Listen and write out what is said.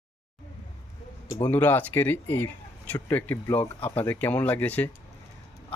তো বন্ধুরা, আজকের এই ছোট্ট একটি ব্লগ আপনাদের কেমন লাগছে?